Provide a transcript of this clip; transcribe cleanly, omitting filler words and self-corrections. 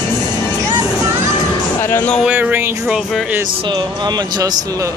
I don't know where Range Rover is, so I'ma just look.